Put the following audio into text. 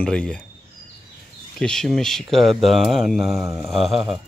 रही है। किशमिश का दाना, आहा।